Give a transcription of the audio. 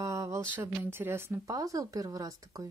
Волшебный интересный пазл. Первый раз такой.